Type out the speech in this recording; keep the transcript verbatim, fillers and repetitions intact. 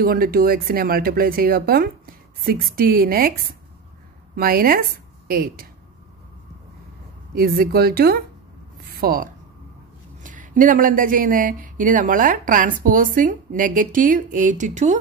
കൊണ്ട് to എക്സിനെ multiply ചെയ്യും. അപ്പം sixteen x minus eight is equal to four. ഇനി നമ്മൾ എന്താ ചെയ്യുന്നത്? ഇനി നമ്മൾ transposing negative eight to.